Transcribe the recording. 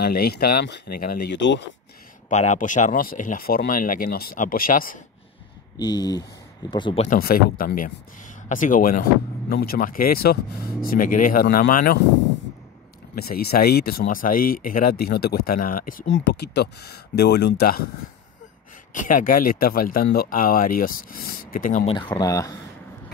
De Instagram, en el canal de YouTube, para apoyarnos. Es la forma en la que nos apoyás y por supuesto en Facebook también. Así que bueno, no mucho más que eso. Si me querés dar una mano, me seguís ahí, te sumás ahí, es gratis, no te cuesta nada. Es un poquito de voluntad que acá le está faltando a varios. Que tengan buena jornada.